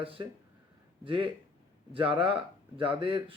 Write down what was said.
আসছে যে যাদের।